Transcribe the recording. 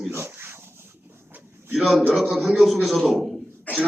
이러한 열악한 환경 속에서도 지난